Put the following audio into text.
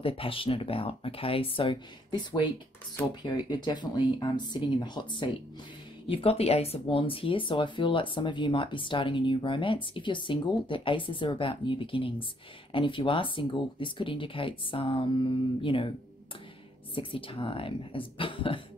They're passionate about, okay? So this week, Scorpio, you're definitely sitting in the hot seat. You've got the Ace of Wands here, so I feel like some of you might be starting a new romance. If you're single, the aces are about new beginnings. And if you are single, this could indicate some, you know, sexy time as